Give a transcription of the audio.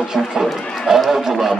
You can. I heard you, Mama.